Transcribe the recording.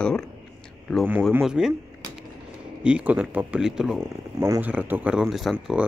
Lo movemos bien y con el papelito lo vamos a retocar donde están todas.